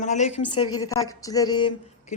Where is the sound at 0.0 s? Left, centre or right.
Centre.